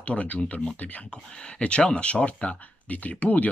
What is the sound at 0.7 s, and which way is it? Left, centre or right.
Speech, left.